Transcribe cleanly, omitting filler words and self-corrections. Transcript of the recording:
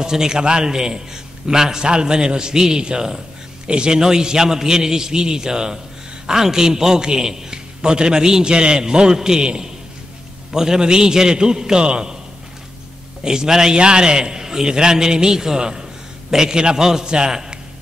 Dei cavalli, ma salva nello spirito. E se noi siamo pieni di spirito, anche in pochi potremo vincere molti, potremo vincere tutto e sbaragliare il grande nemico, perché la forza